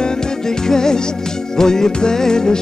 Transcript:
Mi dicesti, voglio bene.